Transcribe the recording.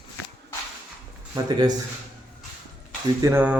ಮತ್ತು ಗೈಸ್, ಇವತ್ತಿನ.